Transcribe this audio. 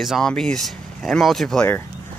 Zombies and multiplayer.